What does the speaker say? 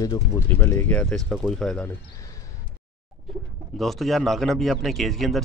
ये जो कबूतरी मैं लेके आया था इसका कोई फ़ायदा नहीं। दोस्तों यार नागन अभी अपने केज के अंदर।